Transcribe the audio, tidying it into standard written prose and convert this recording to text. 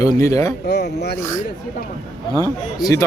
నీదే? మాది సీతమ్మ. సీత.